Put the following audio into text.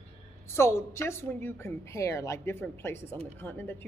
So just when you compare like different places on the continent that